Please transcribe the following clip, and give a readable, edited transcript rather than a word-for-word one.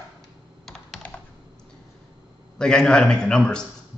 Like, I know how to make the numbers.